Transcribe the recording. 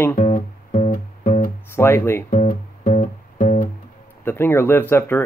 Slightly. The finger lifts after